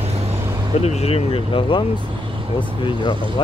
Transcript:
Біліп жүремінге жазыламыз. Осы видеоға.